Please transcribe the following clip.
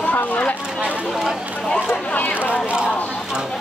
พังแล้วแหละ